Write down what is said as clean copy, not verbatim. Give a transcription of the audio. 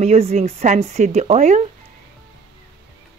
Using sunseed oil.